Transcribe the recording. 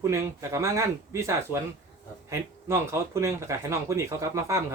ผู้หนึงแล้วก็มางานวีซ่าสวน ให้น้องเขาผู้หนึงแล้วก็ให้น้องผู้นี้เขากลับมาฟาร์มครับ